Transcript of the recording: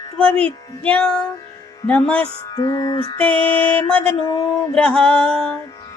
तत्त्वविज्ञा नमस्तुस्ते मदनुग्रहात्.